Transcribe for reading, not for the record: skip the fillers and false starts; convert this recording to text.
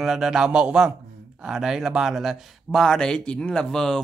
Là đạo mẫu vâng. À đây là bà đấy chính là vợ.